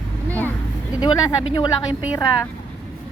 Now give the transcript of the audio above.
Ano yan? Hindi wala, sabi niyo wala kayong pera.